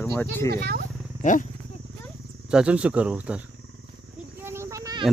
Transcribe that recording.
છીએ. હે ચાચુને શું કરવું તાર?